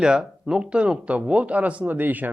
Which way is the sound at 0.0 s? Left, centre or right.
Centre.